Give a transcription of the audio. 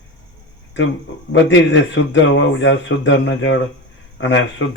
તો બધી રીતે શુદ્ધ હવા ઉજાસ, શુદ્ધ અન્ન જળ અને શુદ્ધ.